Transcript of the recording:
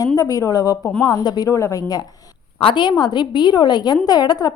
எந்த பீரோவில் வைப்போமோ அந்த பீரோவில் வைங்க. அதே மாதிரி பீரோவில் எந்த இடத்துல